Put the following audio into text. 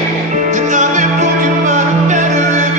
And I've been broken by the better.